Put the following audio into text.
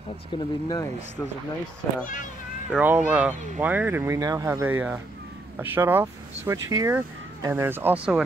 That's gonna be nice. Those are nice. They're all wired, and we now have a shut-off switch here, and there's also an